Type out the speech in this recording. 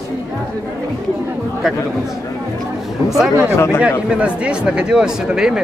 Как вы думаете? На самом деле, у меня именно здесь находилось все это время.